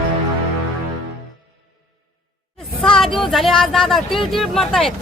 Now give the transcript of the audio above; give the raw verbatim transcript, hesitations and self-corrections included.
सहा दिवस झाले आज दादा तीळ तीळ मरतायत.